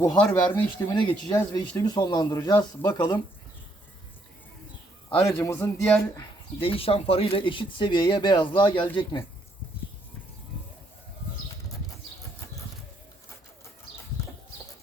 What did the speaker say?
Buhar verme işlemine geçeceğiz ve işlemi sonlandıracağız. Bakalım aracımızın diğer değişen farıyla eşit seviyeye beyazlığa gelecek mi?